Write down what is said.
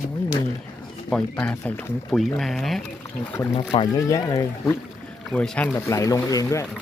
โอ้ยมีปล่อยปลาใส่ถุงปุ๋ยมานะ มีคนมาปล่อยเยอะแยะเลยอุ้ย เวอร์ชั่นแบบไหลลงเองด้วย